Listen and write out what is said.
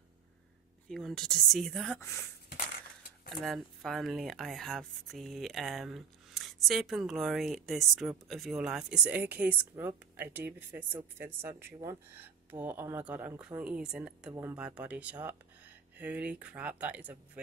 If you wanted to see that. And then finally I have the Soap and Glory, the scrub of your life. It's an okay scrub. I do still prefer the Santry one, but oh my god, I'm currently using the one by Body Shop. Holy crap, that is a